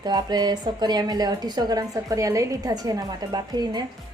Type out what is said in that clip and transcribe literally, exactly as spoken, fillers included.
તો આપણે સક્કરિયા મેં અઢીસો ગ્રામ સક્કરિયા લઈ લીધા છે, એના માટે બાફીને.